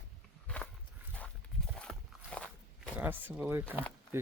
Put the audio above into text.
Траса велика.